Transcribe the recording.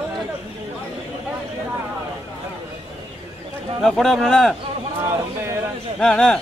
போடா. அண்ணா.